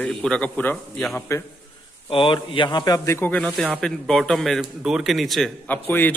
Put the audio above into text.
पूरा का पूरा यहाँ पे। और यहाँ पे आप देखोगे ना तो यहाँ पे बॉटम में डोर के नीचे आपको ये।